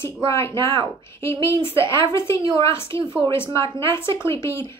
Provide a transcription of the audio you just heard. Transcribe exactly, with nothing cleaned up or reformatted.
It right now. It means that everything you're asking for is magnetically being